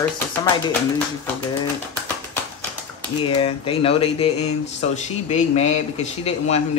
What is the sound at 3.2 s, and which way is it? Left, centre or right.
A man's voice, centre.